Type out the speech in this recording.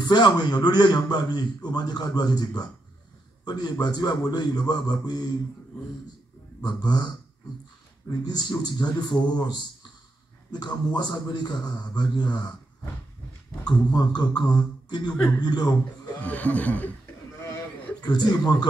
Ìfẹ́ àwọn èèyàn lórí èèyàn gbà mí, ó máa ń jẹ́ ká dúró tètè gbà. Ó ní ìgbà tí bàbá olóyè lọ bá bàbá pé, "Bàbá, release Shehu Tijani for us, ní ká mú wá sí Amẹ́ríkà." Àbá ní à kò mọ nǹkan kan, kí ni òmò wí lọ́hùn, kò tí ì mọ nǹkan.